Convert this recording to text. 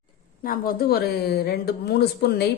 நாம் வந்து ஒரு 2-3 ஸ்பூன் நெய்.